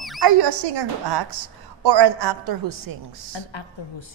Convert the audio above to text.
Are you a singer who acts or an actor who sings? An actor who